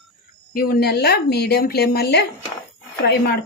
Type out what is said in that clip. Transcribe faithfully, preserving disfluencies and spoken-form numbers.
ಇವನ್ನೆಲ್ಲ ಮೀಡಿಯಮ್ ಫ್ಲೇಮಲ್ಲೇ ಫ್ರೈ.